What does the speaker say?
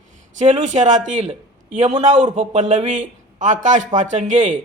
सेलू शहरातील यमुना उर्फ पल्लवी आकाश पाचंगे.